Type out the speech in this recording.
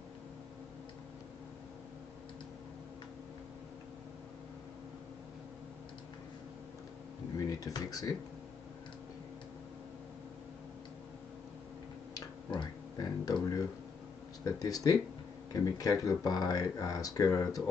We need to fix it. Right, then W statistic can be calculated by square root.